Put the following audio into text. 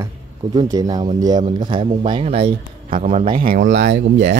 Cô chú anh chị nào mình về mình có thể buôn bán ở đây, hoặc là mình bán hàng online cũng dễ.